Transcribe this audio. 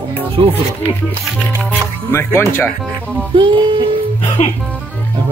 Sufro. No es concha.